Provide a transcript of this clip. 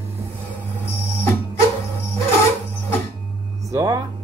So.